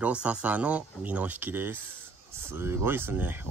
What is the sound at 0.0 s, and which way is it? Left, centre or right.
Speech, centre.